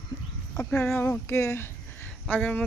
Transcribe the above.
আপনারা আমাকে আগের মতো।